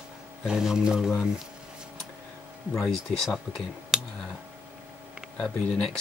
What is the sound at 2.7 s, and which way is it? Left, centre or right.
Speech, centre.